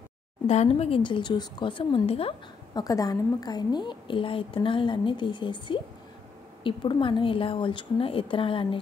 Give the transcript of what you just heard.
దానిమ్మ గింజల జ్యూస్ కోసం ముందుగా ఒక దానిమ్మకాయని ఇలా విత్తనాలన్నీ తీసేసి ఇప్పుడు మనం ఇలా ఒలుచుకున్న విత్తనాలన్నిటిని.